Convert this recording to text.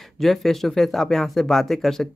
जो है face to face आप यहाँ से बातें कर सकते।